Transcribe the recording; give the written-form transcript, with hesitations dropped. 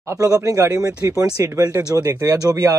आप लोग अपनी गाड़ी में 3 point seat belt जो देखते हो या जो भी